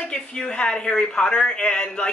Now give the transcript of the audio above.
Like if you had Harry Potter and like